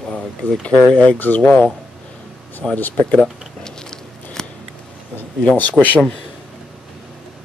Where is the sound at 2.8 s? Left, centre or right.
Left.